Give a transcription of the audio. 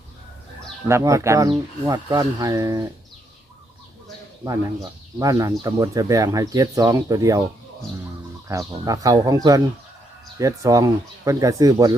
รับประกัน งวดก้อนให้บ้านนั้นก็บ้านนั้นตำบลสะแบงให้72ตัวเดียว อืมครับผม ถ้าเขาของเพื่อน72เพิ่นก็ซื้อบน